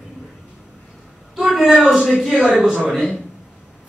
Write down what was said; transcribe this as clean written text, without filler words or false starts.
त्यो निर्णयमा उसले के गरेको छ भने।